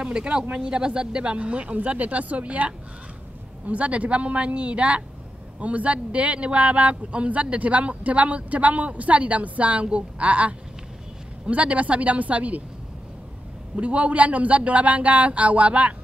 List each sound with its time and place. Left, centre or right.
0.0 s speech: right
13.7 s speech: right